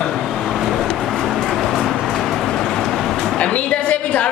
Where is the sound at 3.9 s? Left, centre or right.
Left.